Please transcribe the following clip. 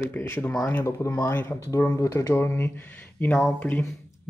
Pesce domani o dopodomani, tanto durano 2 o 3 giorni i Naupli.